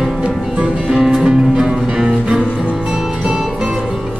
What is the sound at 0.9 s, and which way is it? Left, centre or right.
Music, centre.